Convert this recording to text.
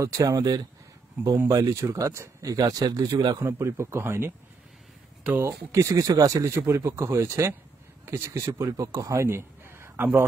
হচ্ছে আমাদের বোম্বাই লিচুর গাছ। এই গাছের লিচুগুলো এখনো পরিপক্ক হয়নি। তো কিছু কিছু গাছে লিচু পরিপক্ক হয়েছে, কিছু কিছু পরিপক্ক হয়নি। আমরা।